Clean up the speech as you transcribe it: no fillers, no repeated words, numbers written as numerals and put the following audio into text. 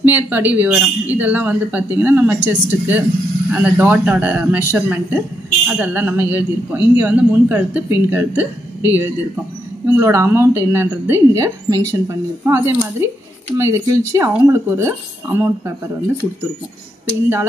மேற்படி விவரம் இதெல்லாம் வந்து பார்த்திங்கன்னா நம்ம செஸ்ட்டுக்கு அந்த டாட்டோட மெஷர்மெண்ட்டு அதெல்லாம் நம்ம எழுதியிருக்கோம். இங்கே வந்து முன்கழுத்து பின்கழுத்து இப்படி எழுதியிருக்கோம். இவங்களோட அமௌண்ட் என்னன்றது இங்கே மென்ஷன் பண்ணியிருக்கோம். அதே மாதிரி நம்ம இதை கிழிச்சு அவங்களுக்கு ஒரு அமௌண்ட் பேப்பர் வந்து கொடுத்துருக்கோம். இப்போ இந்த அளவு.